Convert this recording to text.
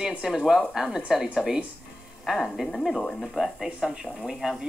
And Sim as well, and the Teletubbies. And in the middle, in the birthday sunshine, we have